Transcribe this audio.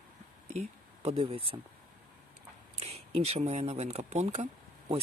І подивитися. Інша моя новинка Понка. Ось.